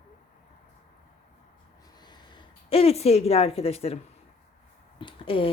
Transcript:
Evet sevgili arkadaşlarım.